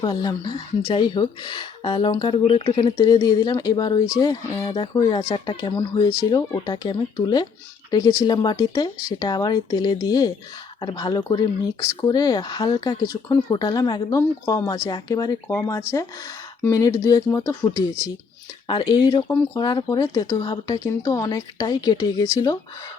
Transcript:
পারলাম না, যাই হোক। লঙ্কার গুঁড়ো একটুখানি তেলে দিয়ে দিলাম। এবার ওই যে দেখো ওই আচারটা কেমন হয়েছিল, ওটাকে আমি তুলে রেখেছিলাম বাটিতে, সেটা আবার এই তেলে দিয়ে আর ভালো করে মিক্স করে হালকা কিছুক্ষণ ফোটালাম, একদম কম আছে, একেবারে কম আছে, মিনিট দুয়েক মতো ফুটিয়েছি। আর এই রকম করার পরে তেতো ভাবটা কিন্তু অনেকটাই কেটে গেছিলো।